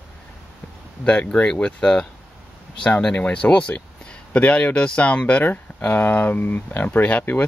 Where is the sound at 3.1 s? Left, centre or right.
Left.